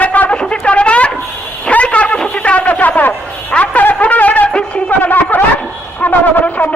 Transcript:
কর্মসূচি চলমান, সেই কর্মসূচিতে আমরা যাব। আপনারা কোনো ধরনের বিশৃঙ্খলা না করে থানা ভবনের সামনে।